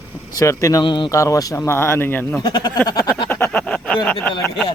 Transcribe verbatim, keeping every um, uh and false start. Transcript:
Swerte ng car wash na maano niyan, no? Swerte talaga yan.